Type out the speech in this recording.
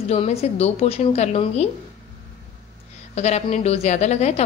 Dough में से दो पोर्शन कर लूँगी। अगर आपने डो ज़्यादा लगाए तो।